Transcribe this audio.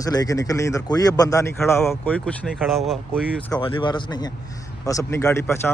से लेके निकलनी, इधर कोई बंदा नहीं खड़ा हुआ, कोई कुछ नहीं खड़ा हुआ, कोई उसका वाली वारस नहीं है, बस अपनी गाड़ी पहचान।